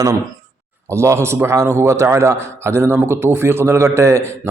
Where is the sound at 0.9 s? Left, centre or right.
Right.